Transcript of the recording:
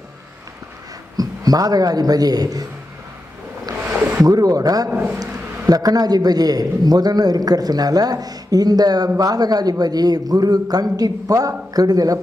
பாதகாதிபதி குருவோட லக்கணாதிபதி புதனும் இருக்கிறதுனால இந்த பாதகாதிபதி குரு கண்டிப்பாக கெடுதலை.